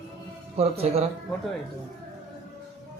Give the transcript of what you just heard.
परत हे करा. फोटो येतो.